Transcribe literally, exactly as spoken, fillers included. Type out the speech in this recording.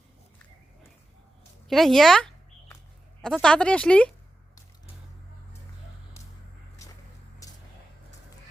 কিরে হিয়া, এত তাড়াতাড়ি আসলি?